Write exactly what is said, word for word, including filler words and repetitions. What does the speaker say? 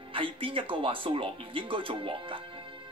係邊一個話掃羅唔應該做王㗎？